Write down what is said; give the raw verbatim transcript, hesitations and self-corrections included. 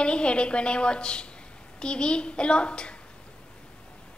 Any headache when I watch T V a lot.